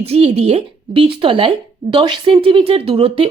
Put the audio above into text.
ভিজিয়ে দিয়ে বীজতলায় 10 সেন্টিমিটার দূরত্বে।